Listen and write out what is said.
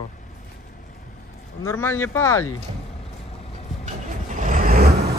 On normalnie pali.